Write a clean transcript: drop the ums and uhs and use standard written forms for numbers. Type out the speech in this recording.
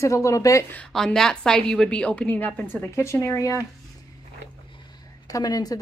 A little bit. On that side, you would be opening up into the kitchen area. Coming into